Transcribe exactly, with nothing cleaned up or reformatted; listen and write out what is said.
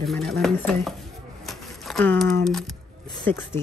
A minute, let me see. Um, sixty.